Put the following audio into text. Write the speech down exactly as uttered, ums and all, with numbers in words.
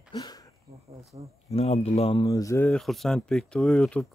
Yine Abdullah'ın o'zi Xursandbek T V YouTube.